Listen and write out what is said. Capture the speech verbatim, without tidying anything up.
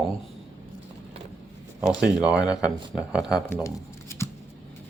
เอาสี่ร้อยแล้วกันนะพระธาตุพนม